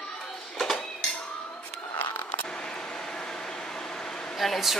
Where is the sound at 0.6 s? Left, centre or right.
Centre.